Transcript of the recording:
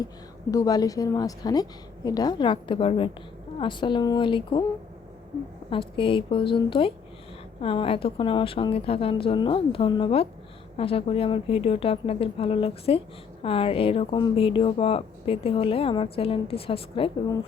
দু বালিশের মাঝখানে এটা রাখতে পারবেন। আসসালামু আলাইকুম, আজকে এই পর্যন্তই। এতক্ষণ আমার সঙ্গে থাকার জন্য ধন্যবাদ। আশা করি আমার ভিডিওটা আপনাদের ভালো লাগছে। আর এরকম ভিডিও পেতে হলে আমার চ্যানেলটি সাবস্ক্রাইব এবং